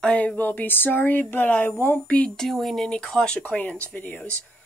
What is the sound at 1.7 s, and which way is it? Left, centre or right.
Speech, left.